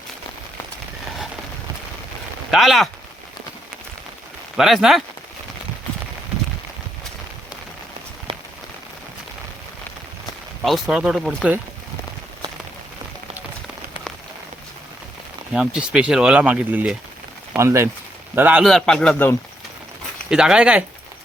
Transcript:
का आला? बरं आहेस ना? पाऊस थोडा थोडा पडतोय. ही आमची स्पेशल ओला मागितलेली आहे ऑनलाईन. दादा, आलो जरा पालकडात जाऊन. हे जागा आहे काय?